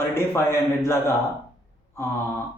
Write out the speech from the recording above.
Per day 500 లాగా.